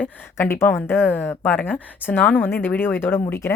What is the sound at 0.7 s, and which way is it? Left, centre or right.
Speech, left.